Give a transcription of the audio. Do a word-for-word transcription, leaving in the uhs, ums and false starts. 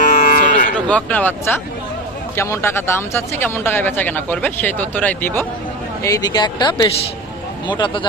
ছোট ছোট বকনা বাচ্চা, কেমন টাকা দাম চাচ্ছে, কেমন টাকায় বেচা কেনা করবে, সেই তথ্যটাই দিব। এই দিকে একটা বেশ মোটা তাজা।